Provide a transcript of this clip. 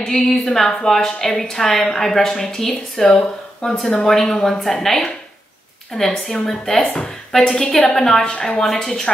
I do use the mouthwash every time I brush my teeth, so once in the morning and once at night. And then same with this. But to kick it up a notch, I wanted to try